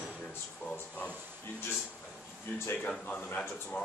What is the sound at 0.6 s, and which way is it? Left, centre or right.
Speech, left.